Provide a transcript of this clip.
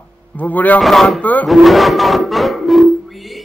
Vous voulez encore un peu? Oui.